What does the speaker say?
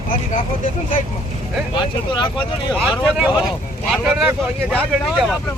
પાછળ તો રાખવા દો ને. પાછળ રાખો, પાછળ રાખો, અહીંયા આગળ નહીં જવાનું.